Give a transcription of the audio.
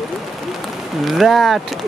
That